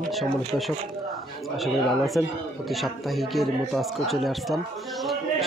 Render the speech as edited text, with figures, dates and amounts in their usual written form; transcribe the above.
সম্মানিত দর্শক, আশা করি ভালো আছেন। প্রতি সাপ্তাহিকের মতো আজকেও চলে আসলাম।